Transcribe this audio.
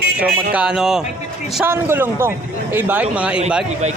So magkano? Saan gulong to? E-bike, mga e-bike? E-bike.